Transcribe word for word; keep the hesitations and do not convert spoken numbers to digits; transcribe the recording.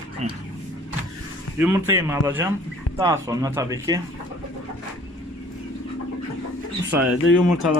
Hı. Yumurta yemi alacağım. Daha sonra tabii ki bu sayede yumurtalar.